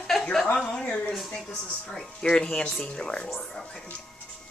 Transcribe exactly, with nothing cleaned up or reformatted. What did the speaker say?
Your own, you're gonna think this is straight. You're enhancing yours. Four, okay.